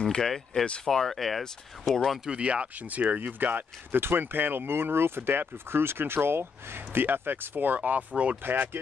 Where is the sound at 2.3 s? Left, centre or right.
Right.